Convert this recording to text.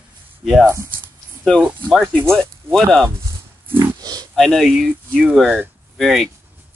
Yeah. So Marcy, what I know you are very